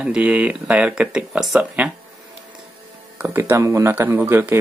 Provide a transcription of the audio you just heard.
Di layar ketik WhatsApp ya. Kalau kita menggunakan Google.